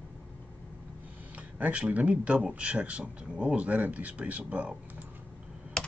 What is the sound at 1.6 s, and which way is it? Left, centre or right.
Speech, right.